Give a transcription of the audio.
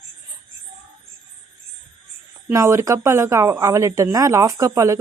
நான் ஒரு கப் அளவுக்கு அவல் எடுத்திருந்தேன். அதில் ஹாஃப் கப் அளவுக்கு.